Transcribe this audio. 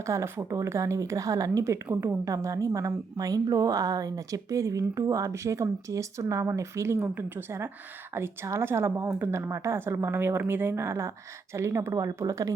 రకాల ఫోటోలు కానీ విగ్రహాలు అన్నీ పెట్టుకుంటూ ఉంటాం. కానీ మనం మైండ్లో ఆయన చెప్పేది వింటూ అభిషేకం చేస్తున్నామనే ఫీలింగ్ ఉంటుంది చూసారా, అది చాలా చాలా బాగుంటుందన్నమాట. అసలు మనం ఎవరి మీదైనా అలా చల్లినప్పుడు వాళ్ళు.